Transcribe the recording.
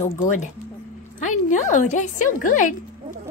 So good. I know, that's so good.